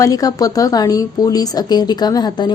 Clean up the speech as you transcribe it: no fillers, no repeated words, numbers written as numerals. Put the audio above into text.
पालिका पथक आणि पोलीस अखेर रिकाम्या हाताने.